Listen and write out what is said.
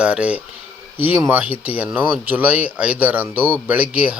ಈ ಮಾಹಿತಿಯನ್ನು ಜುಲೈ 5ರಂದು ಬೆಳಗ್ಗೆ.